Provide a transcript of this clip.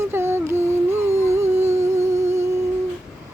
রাগিনী।